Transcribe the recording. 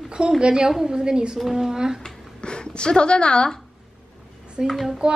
空格交互不是跟你说了吗？石头在哪了？谁要挂？